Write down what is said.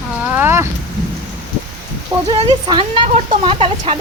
আহ, প্রচুর যদি স্নান না করতো মা, তাহলে ছাদে।